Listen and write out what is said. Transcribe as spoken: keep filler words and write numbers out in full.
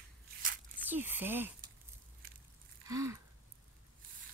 Qu'est-ce que tu fais? Hein?